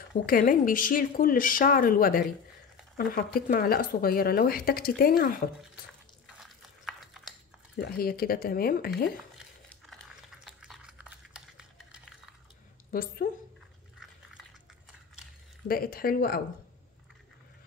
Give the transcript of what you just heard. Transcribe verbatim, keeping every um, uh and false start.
وكمان بيشيل كل الشعر الوبري. أنا حطيت معلقه صغيرة، لو احتجت تاني هحط. لا هي كده تمام اهي. بصوا بقت حلوة قوي.